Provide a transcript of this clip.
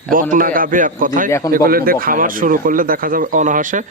বকনা গাভী এক কথায়, এগুলো দিয়ে খামার শুরু করলে দেখা যাবে অনায়াসে।